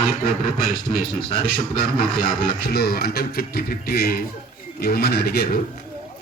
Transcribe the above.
4 కోట్ల రూపాయలు estimation sir. Bishop గారు మాకు 50 లక్షలు అంటే 50-50 ఇవ్వమని అడిగారు.